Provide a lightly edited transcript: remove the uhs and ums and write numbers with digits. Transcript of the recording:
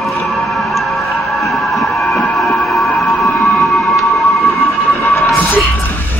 Shit!